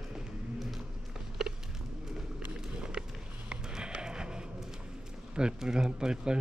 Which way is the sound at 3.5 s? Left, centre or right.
Right.